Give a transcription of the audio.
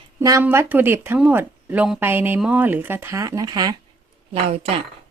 นำวัตถุดิบทั้งหมดลงไปในหม้อหรือกระทะนะคะ เราจะ